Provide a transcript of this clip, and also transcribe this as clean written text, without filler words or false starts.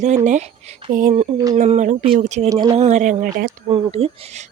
തന്നെ നമ്മൾ ഉപയോഗിച്ച് കഴിഞ്ഞാൽ നാരങ്ങയുടെ തൊണ്ട്.